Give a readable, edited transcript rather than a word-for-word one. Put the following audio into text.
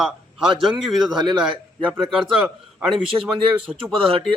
हा जंगी विजय झालेला आहे या प्रकारचं. आणि विशेष म्हणजे सचिवपदासाठी.